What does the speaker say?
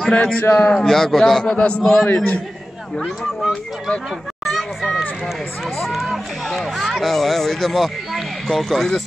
Treća Jagoda Stolić. Jel imamo nekog bijela Barać malo sve se... Da. Evo, idemo. Koliko je?